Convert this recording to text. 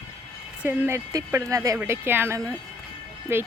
ചെന്നെത്തിപ്പെടുന്നത് എവിടേക്കാണെന്ന്.